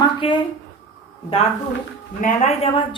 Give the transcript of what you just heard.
আমাকে দাদু মেলায় যাওয়ার।